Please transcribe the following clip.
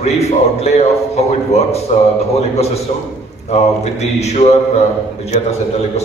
Brief outlay of how it works, the whole ecosystem with the issuer, DigiYatra Central.